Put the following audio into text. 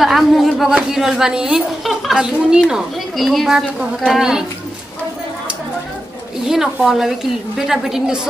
आ मुहे बगल गिरल बानी। आ सुनी न, एगो बात कहतनी, ये न कहलवे कि बेटा बेटी के।